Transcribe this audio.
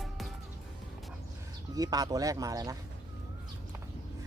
เมื่อกี้ปลาตัวแรกมาแล้วนะ